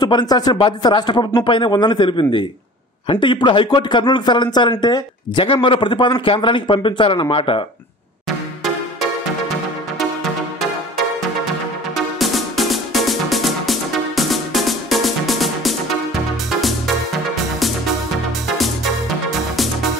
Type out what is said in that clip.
భరించాల్సిన బాధ్యత రాష్ట్ర ప్రభుత్వంపైనే ఉందని తెలిపింది. అంటే ఇప్పుడు హైకోర్టు కర్నూలుకు తరలించాలంటే జగన్ మరో ప్రతిపాదన కేంద్రానికి పంపించాలన్నమాట.